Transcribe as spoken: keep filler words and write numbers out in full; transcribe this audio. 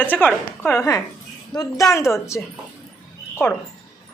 আচ্ছা করো করো, হ্যাঁ দুর্দান্ত হচ্ছে, করো।